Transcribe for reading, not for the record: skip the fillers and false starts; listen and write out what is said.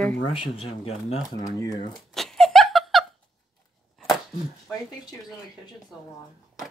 The Russians haven't got nothing on you. Why do you think she was in the kitchen so long?